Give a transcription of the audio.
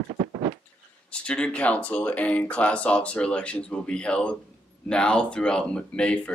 Student council and class officer elections will be held now throughout May 1st.